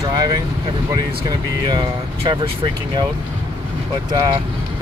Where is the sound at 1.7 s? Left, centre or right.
Centre.